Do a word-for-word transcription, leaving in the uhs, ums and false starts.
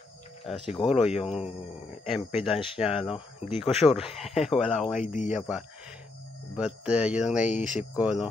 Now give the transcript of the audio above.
Uh, siguro yung impedance niya, no? Hindi ko sure. Wala akong idea pa. But uh, yun ang naiisip ko, no?